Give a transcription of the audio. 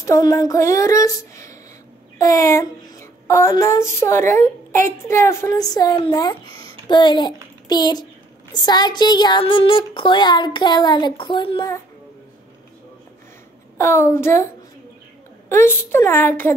Ondan koyuyoruz. Ondan sonra etrafını sonra böyle bir sadece yanını koy, arkalara koyma. Oldu. Üstüne arka.